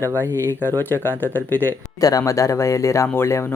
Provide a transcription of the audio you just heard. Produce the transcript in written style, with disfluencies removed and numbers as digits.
ಧಾರಾವಾಹಿ ಈಗ ರೋಚಕ ಹಂತ ತಲುಪಿದೆ. ಸೀತಾರಾಮ ಧಾರಾವಾಹಿಯಲ್ಲಿ ರಾಮ್ ಒಳ್ಳೆಯವನು.